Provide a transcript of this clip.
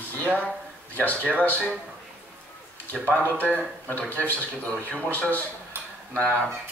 Υγεία, διασκέδαση και πάντοτε με το κέφι σας και το χιούμορ σας να